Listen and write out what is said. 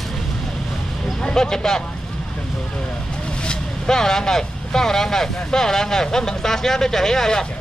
阁100，敢有人爱？敢有人爱？敢有人爱？我问三声欲食虾仔哟。